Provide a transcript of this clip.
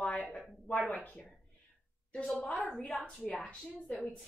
Why do I care? There's a lot of redox reactions that we